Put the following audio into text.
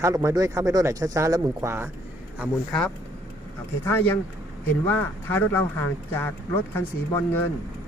ลัตช์ออกมาด้วยครับให้รถไหลช้าๆแล้วหมุนขวาหมุนครับ โอเคถ้ายังเห็นว่าท้ายรถเราห่างจากรถคันสีบอลเงิน